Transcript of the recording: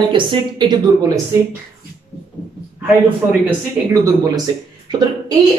Acid এটি দুর্বল acid, hydrofluoric acid এগুলো দুর্বল অ্যাসিড। সুতরাং এই